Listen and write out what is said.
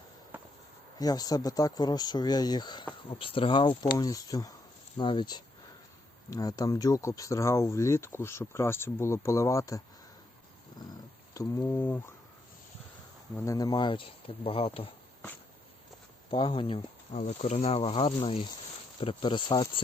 Я в себе так вирощував, я їх обстригав повністю, навіть там дюк обстригав влітку, щоб краще було поливати. Тому вони не мають так багато пагонів, але коренева гарна і при пересадці.